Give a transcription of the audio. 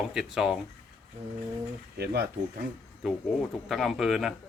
272 เห็นว่าถูกทั้ง ถูกโอ้ถูกทั้งอำเภอนะ